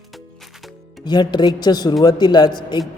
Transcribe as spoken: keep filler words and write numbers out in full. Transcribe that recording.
ह्या ट्रेकच्या सुरुवातीलाच एक.